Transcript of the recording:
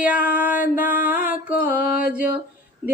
आदा को जो।